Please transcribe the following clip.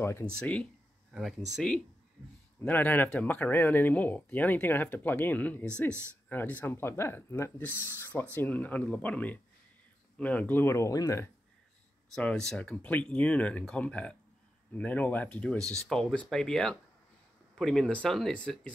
I can see, and I can see, and then I don't have to muck around anymore. The only thing I have to plug in is this. I just unplug that, and this slots in under the bottom here. Now I glue it all in there. So it's a complete unit and compact. And then all I have to do is just fold this baby out, put him in the sun. It's